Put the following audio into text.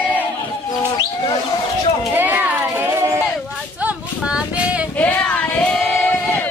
Wathomba umame.